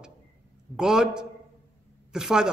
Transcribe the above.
God the Father.